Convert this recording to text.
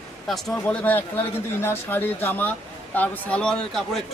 Customer বলে ভাই এক কালারে কিন্তু ইনার, শাড়ি, জামা, তারপর সালোয়ারের কাপড় একটু।